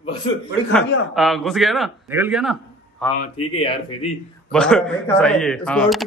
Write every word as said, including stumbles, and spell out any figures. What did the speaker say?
बस। बड़ी खा गया। हाँ घुस गया ना, निकल गया ना। हाँ ठीक है यार फेरी, बस सही है। हाँ।